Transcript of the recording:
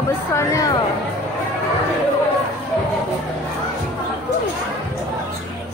Besarnya.